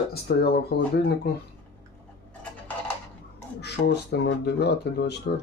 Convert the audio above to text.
Стояла в холодильнику. 6.09, 24.